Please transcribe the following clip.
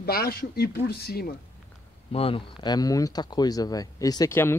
Baixo e por cima. Mano, é muita coisa, velho. Esse aqui é muito.